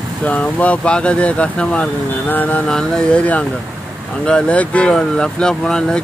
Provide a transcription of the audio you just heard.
So ரொம்ப பார்க்கறதே கஷ்டமாக இருக்குங்க. ஏன்னா நல்ல ஏரியா அங்கே லேக்கு லெஃப்டில் போனால் லேக்.